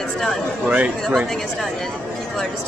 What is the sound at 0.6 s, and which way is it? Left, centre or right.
Speech, right.